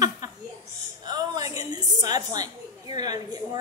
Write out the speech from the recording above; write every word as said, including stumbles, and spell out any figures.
Yes. Oh my goodness, side plank. You're gonna get more.